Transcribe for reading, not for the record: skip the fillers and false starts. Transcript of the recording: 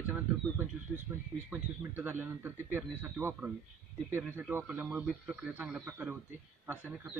त्याच्यानंतर 20-25 मिनटं झाल्यानंतर ते पेरणीसाठी वापरावे. ते पेरणीसाठी वापरल्यामुळे बीज प्रक्रिया चांगल्या प्रकारे होते. रासायनिक खताची.